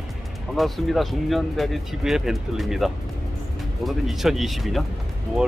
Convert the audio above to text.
반갑습니다. 중년대리 TV의 벤틀리입니다. 오늘은 2022년 9월